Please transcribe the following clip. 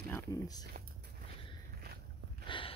Mountains.